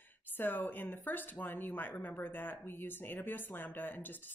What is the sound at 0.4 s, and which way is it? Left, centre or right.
Speech, left.